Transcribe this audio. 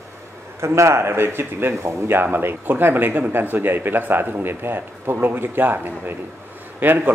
ข้างหน้าเนี่ยเราคิดถึงเรื่องของยามะเร็ง คนไข้มะเร็งก็เหมือนกันส่วนใหญ่ไปรักษาที่โรงเรียนแพทย์ พวกโรคยากๆเนี่ยประเภทนี้เพราะฉะนั้น